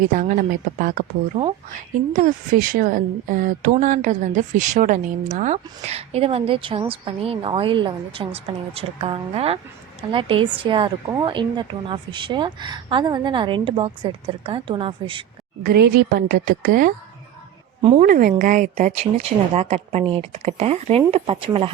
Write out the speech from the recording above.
தாங்க நம்ம இப்போ பார்க்க போகிறோம். இந்த ஃபிஷ்ஷு தூணான்றது வந்து ஃபிஷ்ஷோட நேம் தான். இதை வந்து சங்க்ஸ் பண்ணி ஆயிலில் வந்து சங்க்ஸ் பண்ணி வச்சுருக்காங்க. நல்லா டேஸ்டியாக இருக்கும் இந்த டூனா ஃபிஷ்ஷு. அதை வந்து நான் 2 பாக்ஸ் எடுத்திருக்கேன் டூனா ஃபிஷ் கிரேவி பண்ணுறதுக்கு. 3 வெங்காயத்தை சின்ன சின்னதாக கட் பண்ணி எடுத்துக்கிட்டேன். 2 பச்சை மிளகாய்.